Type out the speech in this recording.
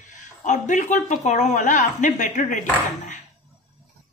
और बिल्कुल पकौड़ों वाला आपने बैटर रेडी करना है।